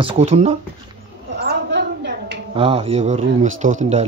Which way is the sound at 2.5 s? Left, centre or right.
Centre.